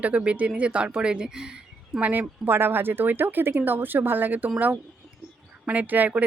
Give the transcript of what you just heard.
ওটাকে বেটে নিয়েছে, তারপরে যে মানে বড়া ভাজে, তো ওইটাও খেতে কিন্তু অবশ্যই ভালো লাগে। তোমরাও মানে ট্রাই করে।